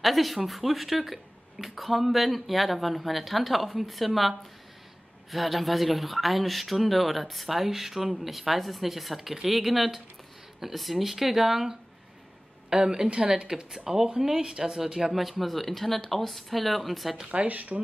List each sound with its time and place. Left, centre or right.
0.0 s speech: centre
17.3 s speech: right